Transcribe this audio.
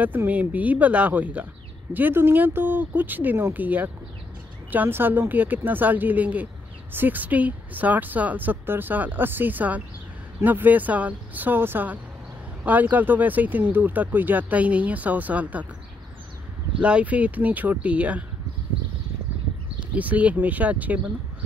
में भी भला होएगा। ये दुनिया तो कुछ दिनों की है, चंद सालों की है, कितना साल जी लेंगे? 60, 60 साल, 70 साल, 80 साल, 90 साल, 100 साल। आजकल तो वैसे ही इतनी दूर तक कोई जाता ही नहीं है, 100 साल तक। लाइफ ही इतनी छोटी है, इसलिए हमेशा अच्छे बनो।